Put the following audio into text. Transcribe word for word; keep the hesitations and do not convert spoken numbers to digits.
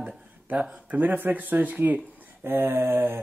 Tá? Primeiras reflexões que é,